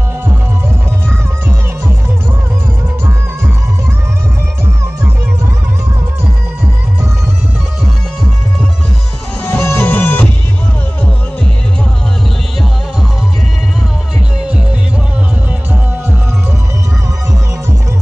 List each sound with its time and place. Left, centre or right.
9.4 s music: left